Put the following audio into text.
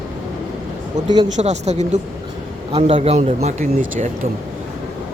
অধিকাংশ রাস্তা কিন্তু আন্ডারগ্রাউন্ডে, মাটির নিচে একদম।